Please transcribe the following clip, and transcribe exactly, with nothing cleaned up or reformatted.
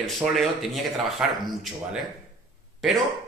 El sóleo tenía que trabajar mucho, ¿vale? Pero